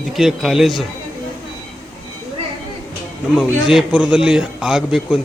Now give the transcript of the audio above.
ವೈದ್ಯಕೀಯ ಕಾಲೇಜು ನಮ್ಮ ವಿಜಯಪುರದಲ್ಲಿ ಆಗಬೇಕು.